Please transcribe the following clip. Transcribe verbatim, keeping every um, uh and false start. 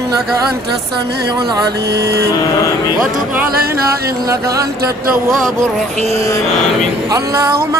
إنك أنت السميع العليم. آمين. وتب علينا إنك أنت التواب الرحيم. آمين. اللهم.